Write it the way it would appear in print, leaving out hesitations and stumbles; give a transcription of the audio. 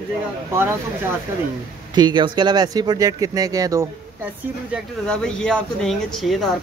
1250 का देंगे। ठीक है, उसके अलावा एससी प्रोजेक्ट कितने के हैं दो? एससी प्रोजेक्ट रजा भाई ये आपको देंगे 6000।